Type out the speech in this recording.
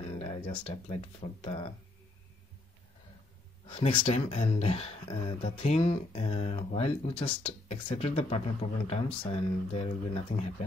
And I just applied for the next time. And the thing, while you just accepted the partner program terms, and there will be nothing happen.